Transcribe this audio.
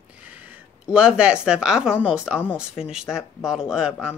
Love that stuff. I've almost finished that bottle up.